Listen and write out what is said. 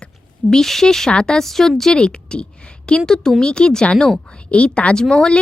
বিশ্বের সাত আশ্চর্যের একটি। কিন্তু তুমি কি জানো এই তাজমহলের?